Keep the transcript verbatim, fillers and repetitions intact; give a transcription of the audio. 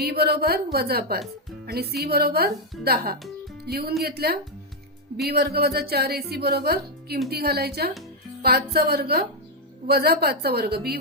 बी बरोबर वजा पाच आणि सी बरोबर दहा. लिहून घेतल्या. बी वर्ग वजा चार एसी बरोबर किमती घालायच्या. पाचचा वर्ग वजा पाचचा वर्ग, बी.